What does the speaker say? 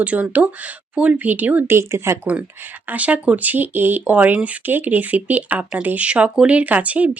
পর্যন্ত full video দেখতে থাকুন। আশা করছি এই orange cake recipe আপনাদের সকলের কাছে।